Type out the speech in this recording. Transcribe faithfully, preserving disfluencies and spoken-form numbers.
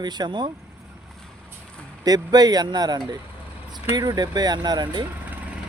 విషయము డెబ్బై అన్నారండి, స్పీడు డెబ్బై అన్నారండి.